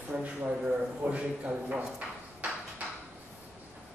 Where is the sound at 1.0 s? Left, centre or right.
Right.